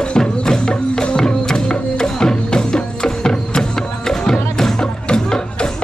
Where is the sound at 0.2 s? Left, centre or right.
Centre.